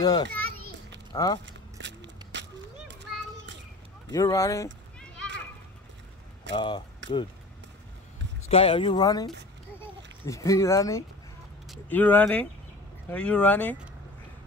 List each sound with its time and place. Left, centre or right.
0.0 s speech: centre
1.4 s a sound: right
2.9 s children playing: right
4.1 s a sound: centre
6.5 s speech: centre
8.5 s speech: left; by 13.7 s centre